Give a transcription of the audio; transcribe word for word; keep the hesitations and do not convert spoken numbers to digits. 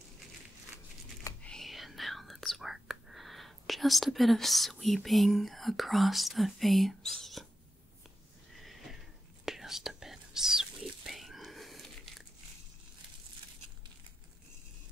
And now let's work just a bit of sweeping across the face. Just a bit of sweeping.